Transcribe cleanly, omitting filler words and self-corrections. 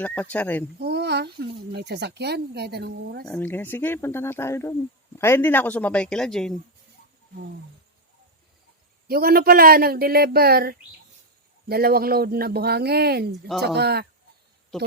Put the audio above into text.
Lakwatsa rin. Oo ah, may sasakyan kahit anong oras. Sabi niya, sige, punta na tayo doon. Kaya hindi na ako sumabay kila Jane. Oh. Yung ano pala, nag-deliver, dalawang load na buhangin. At saka